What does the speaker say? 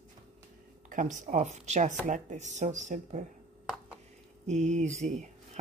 Comes off just like this, so simple, easy.